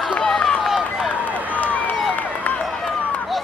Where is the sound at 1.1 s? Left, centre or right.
Right.